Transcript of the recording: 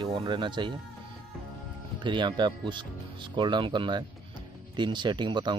On रहना चाहिए। फिर यहाँ पे आपको स्क्रॉल डाउन करना है, 3 सेटिंग बताऊँगा।